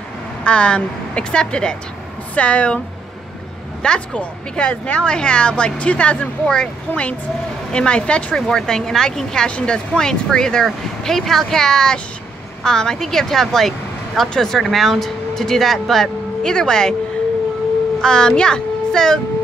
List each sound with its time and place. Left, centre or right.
0.4 s a woman's voice: left
3.8 s a woman's voice: left
7.7 s a woman's voice: centre
8.4 s speech: centre
18.0 s a child's voice: centre